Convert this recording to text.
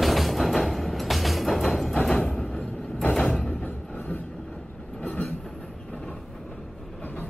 (no speech)